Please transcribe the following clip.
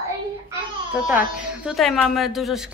To tak, tutaj mamy dużo.